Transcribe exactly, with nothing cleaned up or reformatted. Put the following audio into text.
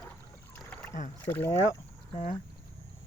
อ่ะเสร็จแล้วนะ